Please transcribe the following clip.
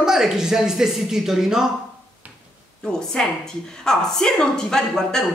Normale che ci siano gli stessi titoli, no? Oh, senti, se non ti va di guardare un